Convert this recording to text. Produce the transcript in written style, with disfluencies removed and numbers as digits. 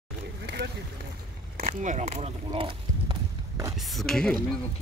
うまいな、こんなとこな。すげえな。